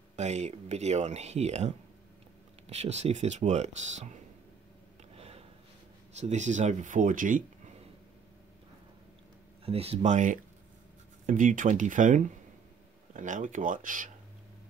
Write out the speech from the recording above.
A video on here. Let's just see if this works. So this is over 4G, and this is my View 20 phone, and now we can watch.